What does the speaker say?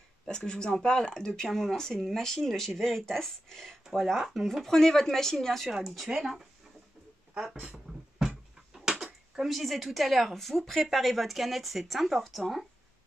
Parce que je vous en parle depuis un moment, c'est une machine de chez Veritas. Voilà, donc vous prenez votre machine bien sûr habituelle. Hein. Hop. Comme je disais tout à l'heure, vous préparez votre canette, c'est important.